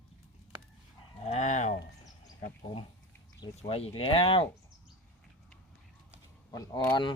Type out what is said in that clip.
อ้าว ครับผม สวยๆ อีกแล้ว อ่อนๆ